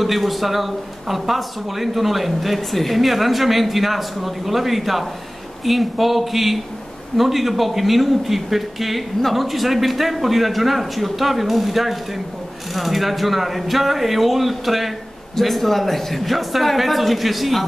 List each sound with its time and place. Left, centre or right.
0.0 s speech: centre